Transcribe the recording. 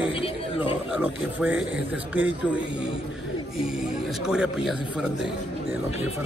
A lo que fue este Espíritu y Escoria, pues ya se fueron de lo que fue.